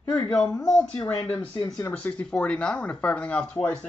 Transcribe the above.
Here we go, multi-random CNC number 6489. We're going to fire everything off twice.